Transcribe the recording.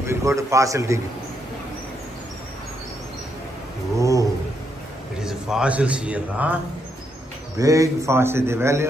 We go to fossil dig. Oh, it is fossils here, huh? Big fossil. The value.